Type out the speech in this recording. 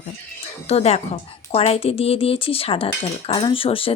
তো দেখো, কড়াইতে দিয়ে দিয়েছি সাদা তেল, কারণ সর্ষের।